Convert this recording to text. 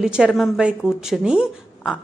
చర్మంపై కూర్చుని.